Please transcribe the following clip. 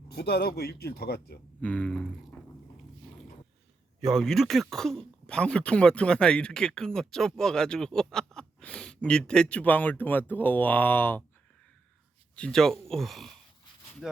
두 달하고 일주일 더 갔죠. 야, 이렇게 큰 방울토마토가 나 이렇게 큰 거 처음 봐가지고 이 대추 방울토마토가 와 진짜.